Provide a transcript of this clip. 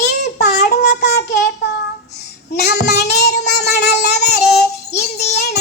பாடுங்கக்கா கேப்போம். நம்ம நேரு மாமா நல்லவரு, இந்திய.